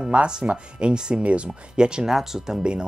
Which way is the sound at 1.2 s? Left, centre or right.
Right.